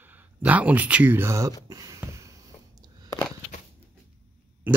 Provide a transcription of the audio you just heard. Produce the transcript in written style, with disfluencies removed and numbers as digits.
That one's chewed up.